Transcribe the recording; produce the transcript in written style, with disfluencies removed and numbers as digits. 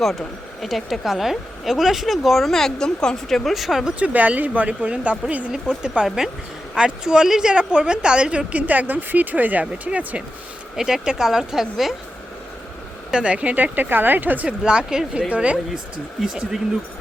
Cotton, এটা একটা colour. এগুলো আসলে গরমে একদম কমফোর্টেবল, সর্বোচ্চ 42 বডি পর্যন্ত তারপরে ইজিলি পরতে পারবেন। আর 44 যারা পরবেন তাদের জন্য কিন্তু একদম ফিট হয়ে যাবে, ঠিক আছে? এটা একটা কালার থাকবে। এটা দেখেন, এটা একটা কালার, এটা হচ্ছে ব্ল্যাকের ভিতরে। স্টিচে কিন্তু।